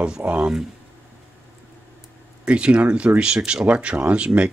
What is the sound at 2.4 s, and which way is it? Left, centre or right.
Speech, centre.